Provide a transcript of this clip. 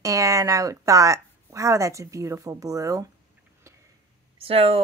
And I thought, wow, that's a beautiful blue. So